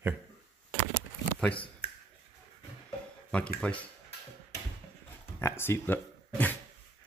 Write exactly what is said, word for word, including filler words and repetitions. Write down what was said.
Here. Place. Monkey, place. Ah, see, look.